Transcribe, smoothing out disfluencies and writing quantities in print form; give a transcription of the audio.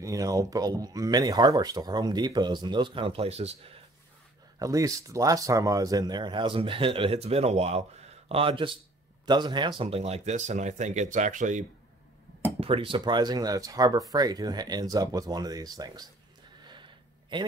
You know, many hardware store, Home Depots and those kind of places, at least last time I was in there, it hasn't been, it's been a while, just doesn't have something like this. And I think it's actually pretty surprising that it's Harbor Freight who ends up with one of these things.